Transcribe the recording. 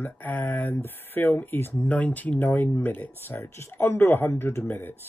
And the film is 99 minutes, so just under 100 minutes.